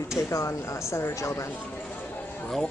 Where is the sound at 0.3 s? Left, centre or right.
Left.